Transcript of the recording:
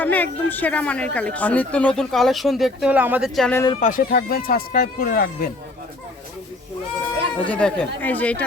একদম সেরা মানের কালেকশন। আর নিত্য নতুন কালেকশন দেখতে হলে আমাদের চ্যানেলের পাশে থাকবেন, সাবস্ক্রাইব করে রাখবেন। এই যে দেখেন, এই যে এটা।